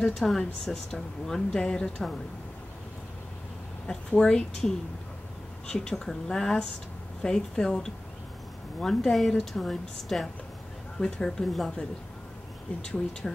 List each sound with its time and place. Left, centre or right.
0.0 s speech: centre
3.8 s a woman's voice: centre
12.8 s speech: centre